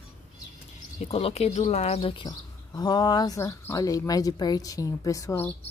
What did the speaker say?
E coloquei do lado aqui, ó, rosa. Olha aí, mais de pertinho, pessoal.